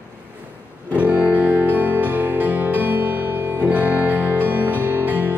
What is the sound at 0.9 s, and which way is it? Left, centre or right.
Music, right.